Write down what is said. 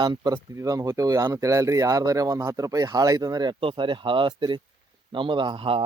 ಅಂತ ಪರಿಸ್ಥಿತಿ ತಂದು ಹೋತೇವು, ಏನು ತಿಳಿಯಲ್ರಿ. ಯಾರ್ದಾರೆ ಒಂದು 10 ರೂಪಾಯಿ ಹಾಳಾಯ್ತಂದ್ರೆ ಎಷ್ಟೋ ಸಾರಿ ಹಾಳಾಸ್ತೀರಿ ನಮ್ಮದು.